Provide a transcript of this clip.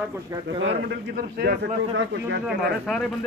व्यापार मंडल की तरफ से प्लस हमारे सारे बंदे।